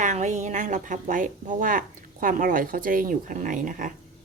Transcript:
างไว้อย่างนี้นะ เราพับไว้ เพราะว่าความอร่อยเขาจะยังอยู่ข้างในนะคะ